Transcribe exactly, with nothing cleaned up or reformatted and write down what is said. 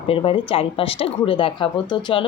বাপের বাড়ির চারিপাশটা ঘুরে দেখাবো। তো চলো।